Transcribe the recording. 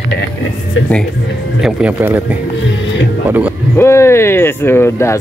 Nih, yang punya pelet nih. Waduh. Wih, sudah.